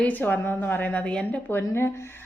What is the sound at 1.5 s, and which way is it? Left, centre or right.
Speech, left.